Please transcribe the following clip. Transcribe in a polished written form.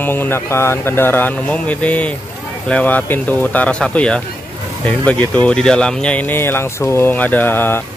Menggunakan kendaraan umum ini lewat pintu utara 1 ya. Ini begitu di dalamnya ini langsung ada.